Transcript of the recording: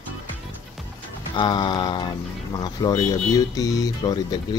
Mga Florida Beauty, Florida Green.